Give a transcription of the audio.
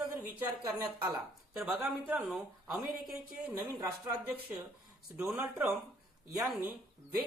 जर विचार करण्यात आला तर बघा मित्रांनो, अमेरिकेचे नवीन राष्ट्राध्यक्ष डोनाल्ड ट्रम्प यांनी.